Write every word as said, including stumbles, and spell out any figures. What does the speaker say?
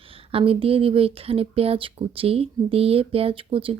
আমি দিয়ে দিব এখানে পেঁয়াজ কুচি। দিয়ে পেঁয়াজ কুচি।